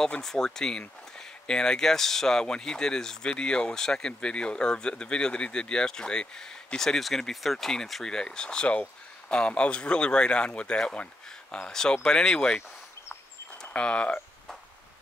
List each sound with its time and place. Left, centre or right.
0.0 s speech: centre